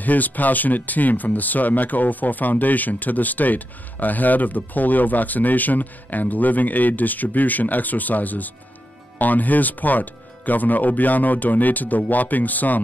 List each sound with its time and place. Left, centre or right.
0.0 s speech: left